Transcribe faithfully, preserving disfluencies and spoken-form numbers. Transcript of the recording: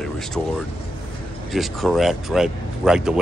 Restored, just correct, right, right the way.